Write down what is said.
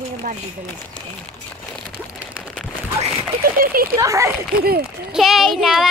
Okay, now.